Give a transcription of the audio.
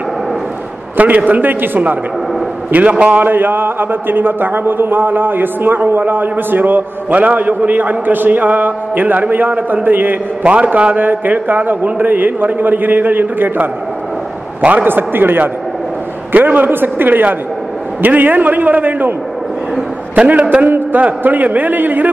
தன்னுடைய தந்தைக்கு சொன்னார்கள். இது கால யா அபத்தி லிம தஅபுது மா லா யஸ்மஉ வலா யுப்சிரு வலா யுக்னி அன்க ஷைஆ. என் அருமையான தந்தையே, பார்க்காத கேட்காத ஒன்றை ஏன் வணங்கி வருகிறீர்கள் என்று கேட்டார்கள். பார்க்க சக்தி கிடையாது, கேள்வதற்கும் சக்தி கிடையாது, இது ஏன் வணங்கி வர வேண்டும்? தன்னிட தன்னுடைய மேலையில் இரு.